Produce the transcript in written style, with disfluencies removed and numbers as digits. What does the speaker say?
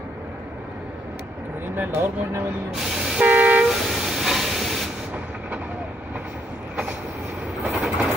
Green line Lahore पहुंचने वाली है।